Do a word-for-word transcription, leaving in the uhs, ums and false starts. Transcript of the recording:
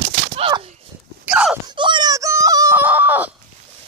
Go! What a goal!